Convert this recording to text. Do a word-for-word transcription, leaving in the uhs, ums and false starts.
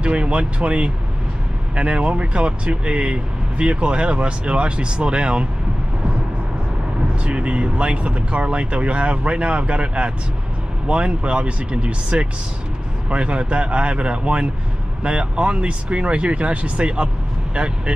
Doing one twenty, and then when we come up to a vehicle ahead of us, it'll actually slow down to the length of the car length that we have. Right now I've got it at one, but obviously you can do six or anything like that. I have it at one. Now on the screen right here, you can actually say up,